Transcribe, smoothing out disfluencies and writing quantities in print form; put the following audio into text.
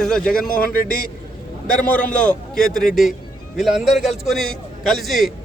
జగన్మోహన్ రెడ్డి, ధర్మవరంలో కేతిరెడ్డి, వీళ్ళందరూ కలిసి.